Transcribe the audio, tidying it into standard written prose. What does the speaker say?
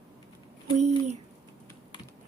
Уи.